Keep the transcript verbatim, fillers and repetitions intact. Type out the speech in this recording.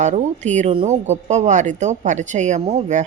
తీరును, గొప్పవారితో పరిచయము.